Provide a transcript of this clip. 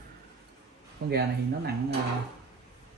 Con gà này thì nó nặng.